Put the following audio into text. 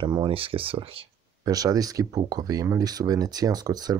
Ceremonijske svrhe. Pešadijski pukovi imali su venecijansko-crvenu.